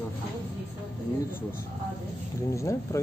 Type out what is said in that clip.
А вот здесь вот. Ницус. Адрес. Я не знаю, про.